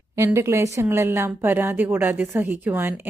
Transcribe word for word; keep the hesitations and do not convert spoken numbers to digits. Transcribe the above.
എന്റെ ക്ലേശങ്ങളെല്ലാം പരാതി കൂടാതെ സഹിക്കുവാൻ.